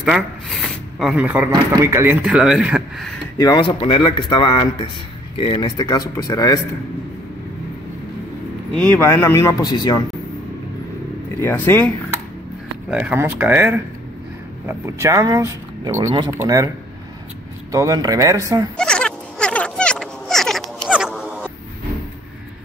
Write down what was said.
Está. Vamos, mejor no, está muy caliente la verga. Y vamos a poner la que estaba antes, que en este caso pues era esta. Y va en la misma posición. Iría así. La dejamos caer. La puchamos. Le volvemos a poner todo en reversa.